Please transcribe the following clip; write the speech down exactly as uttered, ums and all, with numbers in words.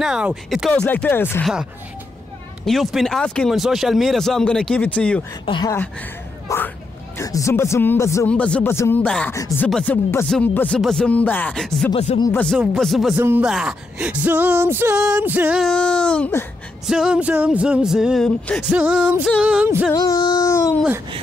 Now, it goes like this. You've been asking on social media, so I'm gonna give it to you. Uh-huh. Zumba, zumba, zumba, zumba, zumba, zumba, zumba, zumba, zumba, zumba, zumba, zumba, zumba, zumba, zumba, zoom, zoom, zoom, zoom, zoom, zoom, zoom, zoom, zoom, zoom.